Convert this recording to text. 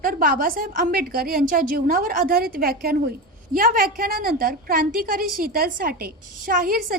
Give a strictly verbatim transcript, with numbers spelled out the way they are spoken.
बाबासाहेब आंबेडकर यांच्या जीवनावर आधारित व्याख्यान होईल. या व्याख्यानानंतर क्रांतिकारी शीतल साठे, शाहीर.